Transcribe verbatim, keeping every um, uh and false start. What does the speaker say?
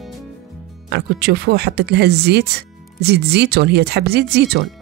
راكم تشوفوا حطيت لها الزيت، زيت زيتون، هي تحب زيت زيتون.